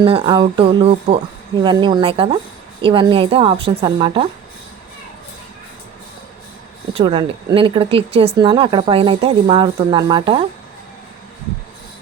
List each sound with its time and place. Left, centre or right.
0.0 s speech: right
6.9 s speech: right